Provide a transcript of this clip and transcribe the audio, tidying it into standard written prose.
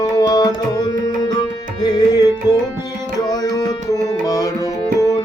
আনন্দ, হে কবি জয় তোমার।